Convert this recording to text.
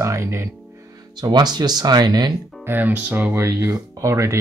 Sign in. So once you sign in, so where you already